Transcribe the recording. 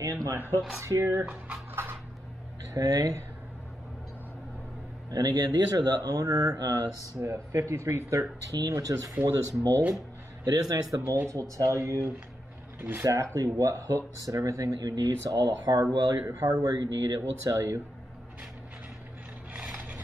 And my hooks here. Okay. And again, these are the Owner 5313, which is for this mold. It is nice, the molds will tell you exactly what hooks and everything that you need. So all the hardware you need, it will tell you.